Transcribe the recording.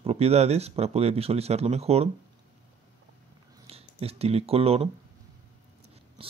Propiedades para poder visualizarlo mejor. Estilo y color.